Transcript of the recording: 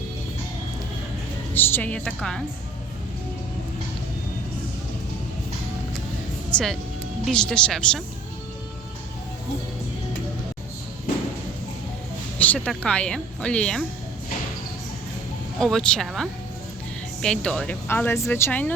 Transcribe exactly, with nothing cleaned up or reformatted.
Ще є така. Це більш дешевше. Ще така є олія овочева п'ять доларів. Але, звичайно,